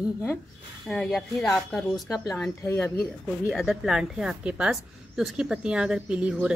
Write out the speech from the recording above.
है, या फिर आपका रोज़ का प्लांट है या भी कोई भी अदर प्लांट है आपके पास, तो उसकी पत्तियां अगर पीली हो रही।